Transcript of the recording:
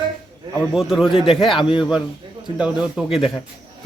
আমার বউ তো রোজই দেখে, আমি এবার চিন্তা করতে তোকে দেখায়।